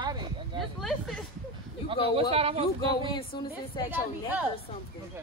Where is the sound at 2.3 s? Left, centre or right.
Right.